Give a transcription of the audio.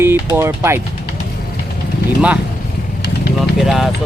3, 4, 5. Lima. Limang piraso.